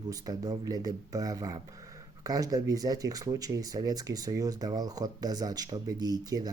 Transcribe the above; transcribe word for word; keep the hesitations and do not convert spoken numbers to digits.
Установленным правам. В каждом из этих случаев Советский Союз давал ход назад, чтобы не идти на.